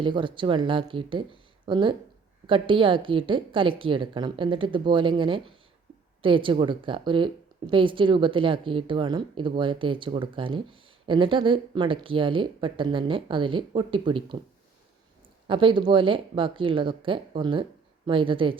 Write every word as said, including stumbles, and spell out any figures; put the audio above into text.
കുറച്ച് വെള്ളമാക്കിയിട്ട് ഒന്ന് കട്ടിയാക്കിയിട്ട് കലക്കിയെടുക്കണം. എന്നിട്ട് ഇതുപോലെ ഇങ്ങനെ തേച്ച് കൊടുക്കുക. ഒരു പേസ്റ്റ് രൂപത്തിലാക്കിയിട്ട് വേണം ഇതുപോലെ തേച്ച് കൊടുക്കാൻ. എന്നിട്ടത് മടക്കിയാൽ പെട്ടെന്ന് തന്നെ അതിൽ ഒട്ടിപ്പിടിക്കും. അപ്പോൾ ഇതുപോലെ ബാക്കിയുള്ളതൊക്കെ ഒന്ന് മൈദ തേച്ച്.